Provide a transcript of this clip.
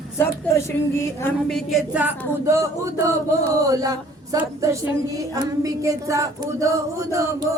सप्तशृंगी अंबिकेचा उदो उदो बोला, सप्तशृंगी अंबिकेचा उदो उदो.